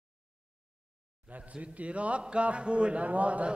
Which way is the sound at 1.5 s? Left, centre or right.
Right.